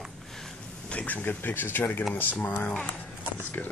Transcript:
Take some good pictures, try to get him to smile. Let's get